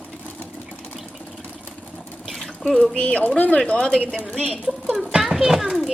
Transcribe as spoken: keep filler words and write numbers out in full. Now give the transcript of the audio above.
그리고 여기 얼음을 넣어야 되기 때문에 조금 짜게 하는 게.